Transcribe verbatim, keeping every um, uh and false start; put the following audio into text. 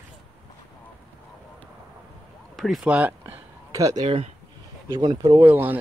Pretty flat cut there. Just going to put oil on it.